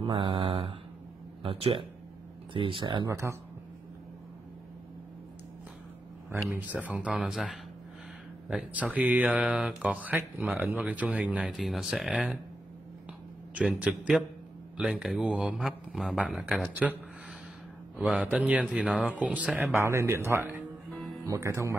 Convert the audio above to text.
Mà nói chuyện thì sẽ ấn vào Talk. Đây, mình sẽ phóng to nó ra. Đấy, sau khi có khách mà ấn vào cái chuông hình này thì nó sẽ truyền trực tiếp lên cái Google Home Hub mà bạn đã cài đặt trước. Và tất nhiên thì nó cũng sẽ báo lên điện thoại một cái thông báo.